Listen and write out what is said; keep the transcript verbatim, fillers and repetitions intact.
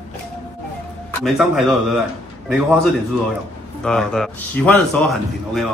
每张牌都有，对不对？每个花色点数都有。对对。喜欢的时候喊停，OK 吗？